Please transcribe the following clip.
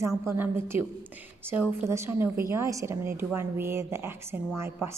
Example number 2. So for this one over here, I said I'm going to do one where the x and y